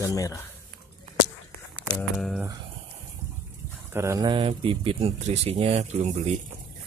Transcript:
Dan merah. Karena bibit nutrisinya belum beli.